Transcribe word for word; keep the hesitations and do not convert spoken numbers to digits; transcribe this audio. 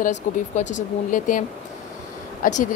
इसको बीफ को अच्छे से भून लेते हैं अच्छी।